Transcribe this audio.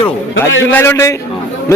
കജ്ജും കാലുണ്ട്.